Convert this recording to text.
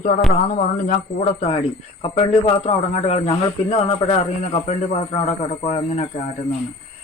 അവിടെ താന്ന് പറഞ്ഞു ഞാൻ കൂടെ ചാടി. കപ്പലണ്ടി പാത്രം അവിടെ അങ്ങോട്ട് കളഞ്ഞു. ഞങ്ങൾ പിന്നെ വന്നപ്പോഴാണ് അറിയുന്ന കപ്പലണ്ടി പാത്രം അവിടെ കിടക്കുക അങ്ങനെയൊക്കെ ആയിരുന്നു.